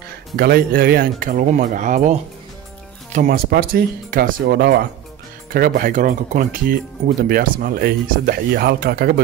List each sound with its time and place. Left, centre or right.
0.4 s speech: right